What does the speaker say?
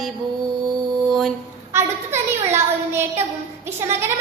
അടുത്തു തന്നെയുള്ള ഒരു നേട്ടവും വിഷമകരമായ.